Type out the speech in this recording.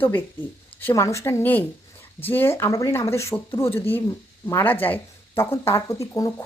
ব্যক্তি, সে মানুষটা নেই। যে আমরা বলি না, আমাদের শত্রুও যদি মারা যায় তখন তার প্রতি কোনো।